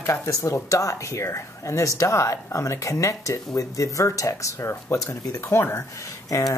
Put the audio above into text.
I've got this little dot here, and this dot, I'm going to connect it with the vertex, or what's going to be the corner, and